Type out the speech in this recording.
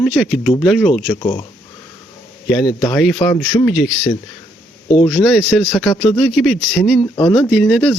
Olmayacak ki, dublaj olacak o. Yani daha iyi falan düşünmeyeceksin. Orijinal eseri sakatladığı gibi senin ana diline de.